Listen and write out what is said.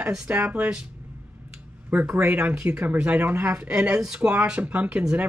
Established. We're great on cucumbers. I don't have to, and squash and pumpkins and